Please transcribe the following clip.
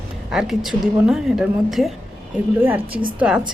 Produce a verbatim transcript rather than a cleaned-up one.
আর কিচ্ছু দিব না এটার মধ্যে, এগুলোই। আর চিজ তো আছে।